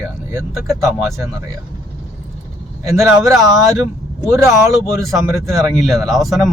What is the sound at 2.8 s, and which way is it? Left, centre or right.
A man's voice, centre.